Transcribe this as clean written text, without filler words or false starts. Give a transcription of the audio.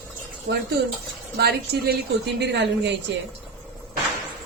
वरतून बारीक चिरलेली कोथिंबीर घालून घ्यायची आहे.